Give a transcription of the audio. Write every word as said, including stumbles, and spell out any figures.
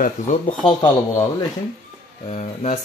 Zo'r. Bu xaltali bo'ladi, lekin.